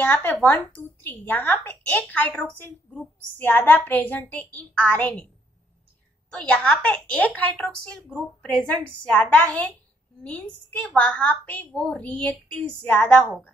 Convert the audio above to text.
यहाँ पे 1 2 3, यहाँ पे एक हाइड्रोक्सिल ग्रुप ज्यादा प्रेजेंट है इन आरएनए। तो यहाँ पे एक hydroxyl group present ज्यादा है, मीन्स के वहां पे वो रिएक्टिव ज्यादा होगा।